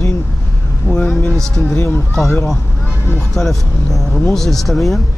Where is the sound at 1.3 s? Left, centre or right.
Centre.